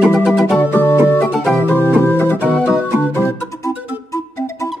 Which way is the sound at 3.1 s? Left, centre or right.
Left.